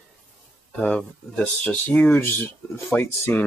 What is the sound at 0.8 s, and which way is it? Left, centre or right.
Speech, centre.